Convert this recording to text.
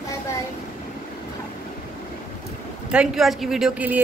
Bye bye. Thank you आज की video के लिए।